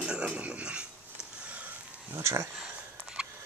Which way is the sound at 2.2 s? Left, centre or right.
Right.